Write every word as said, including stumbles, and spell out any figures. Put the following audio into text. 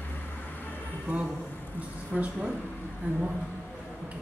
Bhagavan, which is the first word, and one. Okay.